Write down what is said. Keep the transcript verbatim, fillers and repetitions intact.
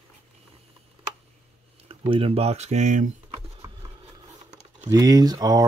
Complete in box game. These are.